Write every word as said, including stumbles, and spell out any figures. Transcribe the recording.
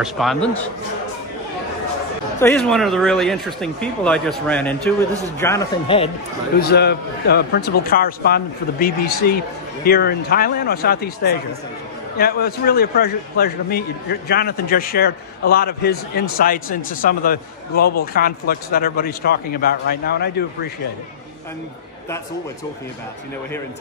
Correspondents. So here's one of the really interesting people I just ran into. This is Jonathan Head, who's a, a principal correspondent for the B B C here in Thailand or Southeast Asia. Southeast Asia. Yeah, well, it's really a pleasure, pleasure to meet you. Jonathan just shared a lot of his insights into some of the global conflicts that everybody's talking about right now, and I do appreciate it. And that's all we're talking about. You know, we're here in